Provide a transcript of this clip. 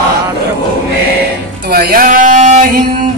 त्वया.